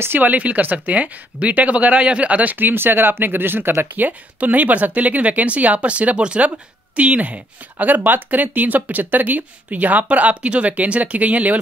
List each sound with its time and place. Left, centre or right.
0.2 s speech: right